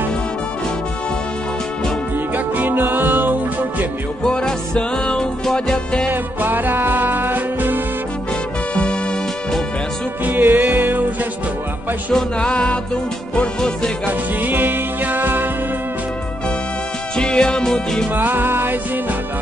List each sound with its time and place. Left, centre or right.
2.3 s music: right
4.2 s music: centre
6.4 s music: right
10.2 s music: right
12.1 s music: centre
14.4 s music: right
17.2 s music: centre
18.1 s music: right